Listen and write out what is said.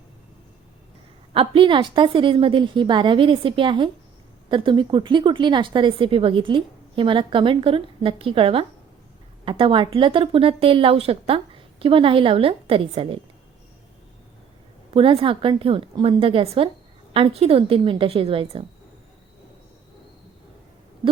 आपली नाश्ता सिरीजमधील ही 12वी रेसिपी आहे. तर तुम्ही कुठली कुठली नाश्ता रेसिपी बघितली हे मला कमेंट करून नक्की कळवा. आता वाटलं तर पुन्हा तेल लावू शकता किंवा नाही लावलं तरी चालेल. पुन्हा झाकण ठेवून मंद गॅसवर आणखी 2-3 मिनटं शिजवायचं.